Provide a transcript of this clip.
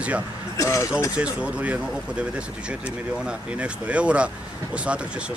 Za ovu cestu je odvojeno oko 94 miliona i nešto eura. Ostatak će se